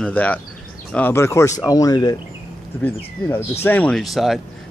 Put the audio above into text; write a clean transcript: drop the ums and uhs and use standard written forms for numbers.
Of that. But of course, I wanted it to be the same on each side.